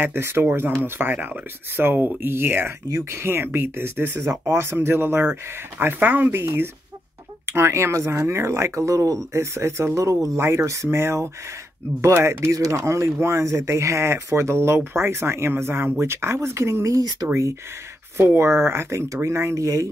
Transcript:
At the store is almost $5. So yeah, you can't beat this. This is an awesome deal alert. I found these on Amazon. They're like a little, it's a little lighter smell, but these were the only ones that they had for the low price on Amazon, which I was getting these three for, I think, $3.98.